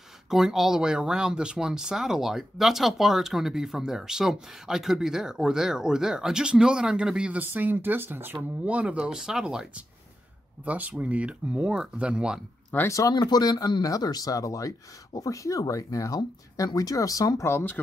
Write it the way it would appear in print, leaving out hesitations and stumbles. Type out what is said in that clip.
Going all the way around this one satellite, that's how far it's going to be from there. So I could be there or there or there. I just know that I'm going to be the same distance from one of those satellites. Thus, we need more than one, right? So I'm going to put in another satellite over here right now. And we do have some problems because